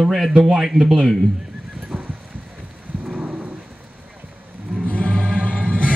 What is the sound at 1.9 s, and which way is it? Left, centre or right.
Horse, right.